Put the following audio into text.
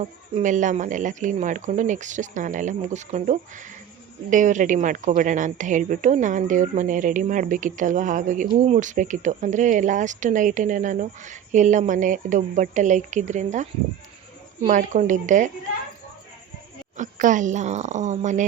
ಮೆಲ್ಲ ಮನೆಯೆಲ್ಲ ಕ್ಲೀನ್ ಮಾಡಿಕೊಂಡು ನೆಕ್ಸ್ಟ್ ಸ್ನಾನ ಎಲ್ಲ ಮುಗಿಸ್ಕೊಂಡು ದೇವ್ರು ರೆಡಿ ಮಾಡ್ಕೊಬಿಡೋಣ ಅಂತ ಹೇಳಿಬಿಟ್ಟು ನಾನು ದೇವ್ರ ಮನೆ ರೆಡಿ ಮಾಡಬೇಕಿತ್ತಲ್ವ, ಹಾಗಾಗಿ ಹೂ ಮುಡಿಸ್ಬೇಕಿತ್ತು. ಅಂದರೆ ಲಾಸ್ಟ್ ನೈಟೇ ನಾನು ಎಲ್ಲ ಮನೆ ಇದು ಬಟ್ಟೆಲ್ಲ ಇಕ್ಕಿದ್ರಿಂದ ಮಾಡಿಕೊಂಡಿದ್ದೆ. ಅಕ್ಕ ಎಲ್ಲ ಮನೆ.